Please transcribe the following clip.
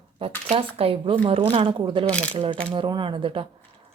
പച്ച, sky blue, maroon ആണ് കൂടുതൽ വന്നിട്ടുള്ളത് കേട്ടോ. മെറൂൺ ആണ് ഇത് കേട്ടോ.